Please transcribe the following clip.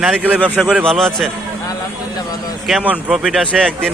নারিকেলের ব্যবসা করে ভালো আছেন? আলহামদুলিল্লাহ ভালো আছি। কেমন প্রফিট আসে একদিন?